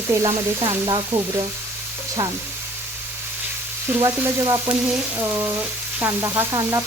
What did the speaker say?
तेलामध्ये कांदा, खोबरं छान. सुरुवातीला जेव्हा आपण हे कांदा.